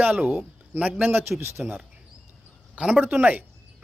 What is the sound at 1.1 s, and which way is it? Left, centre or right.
Speech, right.